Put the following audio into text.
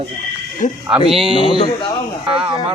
আমি আমার।